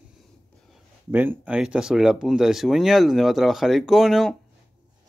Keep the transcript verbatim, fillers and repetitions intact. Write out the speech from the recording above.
¿Ven? Ahí está sobre la punta del cigüeñal donde va a trabajar el cono.